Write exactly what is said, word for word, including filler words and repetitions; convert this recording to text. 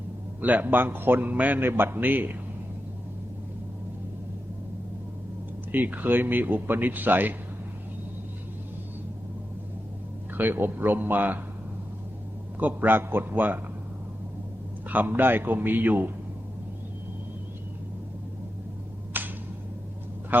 และบางคนแม้ในบัดนี้ ที่เคยมีอุปนิสัย เคยอบรมมา ก็ปรากฏว่า ทำได้ก็มีอยู่ ถ้า